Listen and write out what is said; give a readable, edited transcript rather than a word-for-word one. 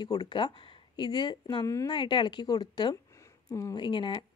കൊടുക്കുക. ഇത് നന്നായിട്ട് ഇളക്കി കൊടുത്ത് ഇങ്ങനെ.